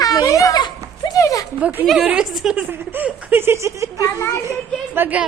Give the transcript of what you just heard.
Bakın görüyorsunuz. Koca çocuk. Bakın.